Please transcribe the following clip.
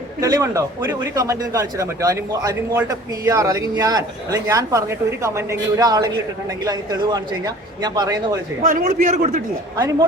തെളിവുണ്ടോ? ഒരു കമന്റ് കാണിച്ചു തരാൻ പറ്റുമോ? അനുമോളുടെ PR അല്ലെങ്കിൽ ഞാൻ പറഞ്ഞിട്ട് ഒരു കമന്റ് എങ്കിലും ഒരാളെങ്കിലും ഇട്ടിട്ടുണ്ടെങ്കിൽ അതിന് തെളിവ് കാണിച്ചു കഴിഞ്ഞാൽ ഞാൻ പറയുന്ന പോലെ ചെയ്യാം. അനുമോൾ PR കൊടുത്തിട്ടില്ല. അനുമോൾ.